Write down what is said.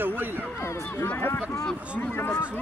هو يلعب.